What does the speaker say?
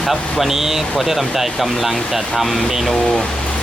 ครับวันนี้ครัวเที่ยวตามใจกำลังจะทำเมนู